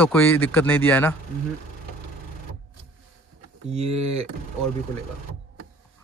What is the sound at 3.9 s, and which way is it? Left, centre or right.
Speech, right.